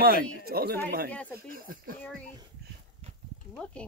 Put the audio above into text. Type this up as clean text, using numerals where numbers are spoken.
Mind. It's all in the mind. Get us a big, scary looking.